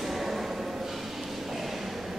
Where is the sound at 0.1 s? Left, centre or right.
Centre.